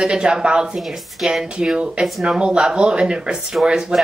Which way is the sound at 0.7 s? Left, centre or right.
Centre.